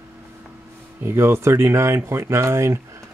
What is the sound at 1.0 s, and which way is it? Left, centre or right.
Speech, right.